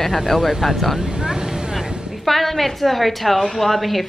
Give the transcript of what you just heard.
Don't have elbow pads on. We finally made it to the hotel. Well, I've been here